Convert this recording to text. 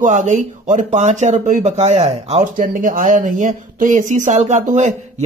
आ गई और 5,000 रुपए भी बकाया है, आउटस्टैंडिंग आया नहीं है, तो ये इसी साल का तो है।